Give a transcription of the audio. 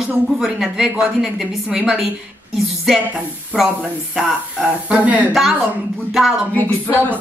Ugovori na 2 godine gde bismo imali izuzetan problem sa tom budalom, mogu slobodno.